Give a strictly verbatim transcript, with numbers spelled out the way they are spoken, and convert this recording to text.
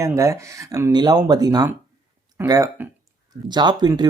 அங்கே நிலாவும் பார்த்தீங்கன்னா அங்கே ஜாப் இன்டர்வியூ.